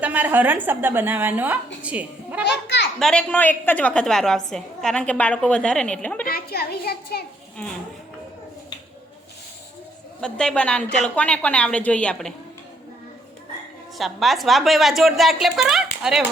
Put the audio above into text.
તમારે હરણ શબ્દ બનાવવાનો છે, બરાબર? દરેકનો એક જ વખત વારો આવશે, કારણ કે બાળકો વધારે ને એટલે. હા બેટા. 24 જ છે. બધાય બનાવવાનું. ચલો, કોને કોને આવડે જોઈએ આપણે. શાબાશ, વાહ ભાઈ વાહ, જોરદાર ક્લેપ કરો. અરે.